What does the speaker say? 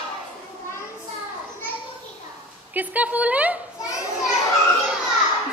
किसका फूल है?